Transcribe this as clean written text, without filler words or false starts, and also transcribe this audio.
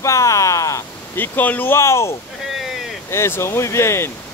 ¡Pa! Y con Luao. Eso, muy bien.